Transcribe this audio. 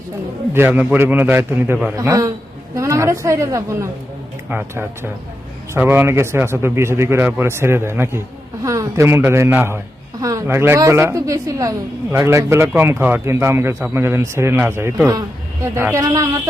যে আপনার পরিপূর্ণ দায়িত্ব নিতে পারে না? হ্যাঁ, যেমন আমরা ছাইরে যাবো না। আচ্ছা আচ্ছা, সবাই অনেকে সে আছে তো বিয়ে শাদী করে পরে ছেড়ে দেয় নাকি? হ্যাঁ। তেমনটা যেন না হয়। হ্যাঁ, লাগলে একবেলা বয়স একটু বেশি লাগে। লাগলে এক বেলা কম খাওয়া, কিন্তু আমাকে আপনাকে যেন ছেড়ে না যায় তো। হ্যাঁ, এদের কেননা আমার তো।